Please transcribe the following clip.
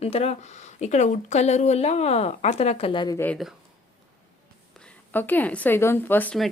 ಒಂಥರ ಈ ಕಡೆ ವುಡ್ ಕಲರು ಅಲ್ಲ, ಆ ಥರ ಕಲರ್ ಇದೆ ಇದು. ಓಕೆ, ಸೊ ಇದೊಂದು ಫಸ್ಟ್.